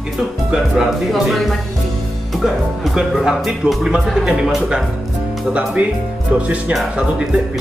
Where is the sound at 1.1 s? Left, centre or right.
Centre.